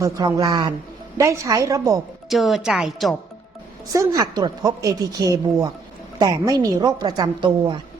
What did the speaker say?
ภอคลองลาน ได้ใช้ระบบเจอจ่ายจบ ซึ่งหากตรวจพบ ATK บวก แต่ไม่มีโรคประจำตัว